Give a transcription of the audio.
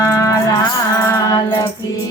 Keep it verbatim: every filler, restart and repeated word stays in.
લાલ કી.